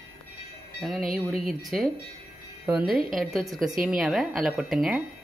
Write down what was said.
அங்கே நெய் உருகிருச்சு. இப்போ வந்து எடுத்து வச்சுருக்க சேமியாவை அதில் கொட்டுங்க.